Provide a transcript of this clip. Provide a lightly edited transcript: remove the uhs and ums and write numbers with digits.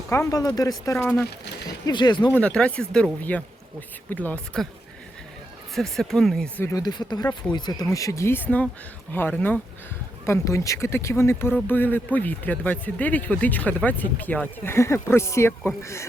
Камбала до ресторана. І вже я знову на трасі здоров'я. Ось, будь ласка. Це все понизу. Люди фотографуються, тому що дійсно гарно. Понтончики такі вони поробили. Повітря 29, водичка 25. Просекко.